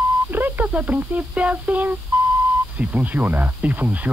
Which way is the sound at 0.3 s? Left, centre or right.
Right.